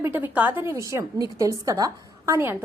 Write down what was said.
బిడ్డవి కాదనే విషయం నీకు తెలుసు కదా అని అంటుంది.